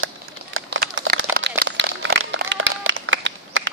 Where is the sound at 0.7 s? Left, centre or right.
Right.